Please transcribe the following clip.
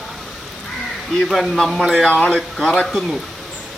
ഇവൻ നമ്മളെ ആള് കറക്കുന്നു.